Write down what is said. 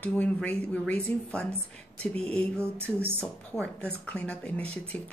We're raising funds to be able to support this cleanup initiative.